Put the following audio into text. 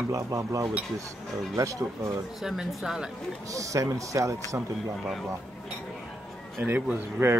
Blah blah blah with this vegetable salmon salad. Salmon salad something blah blah blah. And it was very.